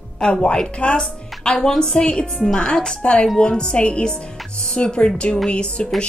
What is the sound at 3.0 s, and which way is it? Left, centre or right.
A woman's voice, left.